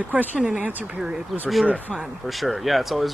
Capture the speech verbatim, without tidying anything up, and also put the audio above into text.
The question and answer period was really For sure. fun. For sure. Yeah, it's always